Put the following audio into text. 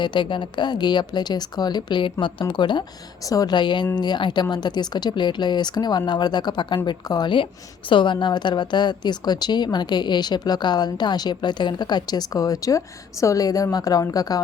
అయితే కనుక గీ అప్లై చేసుకోవాలి ప్లేట్ మొత్తం కూడా. సో డ్రై అయింది ఐటమ్ అంతా తీసుకొచ్చి ప్లేట్లో వేసుకుని 1 అవర్ దాకా పక్కన పెట్టుకోవాలి. సో 1 అవర్ తర్వాత తీసుకొచ్చి మనకి ఏ షేప్లో కావాలంటే ఆ షేప్లో అయితే కనుక కట్ చేసుకోవచ్చు. సో లేదా మాకు రౌండ్గా కావాలి.